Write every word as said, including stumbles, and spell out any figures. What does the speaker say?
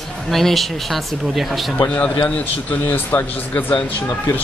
Najmniejszej szansy, by odjechać ten Panie Adrianie, czy to nie jest tak, że zgadzając się na pierwszy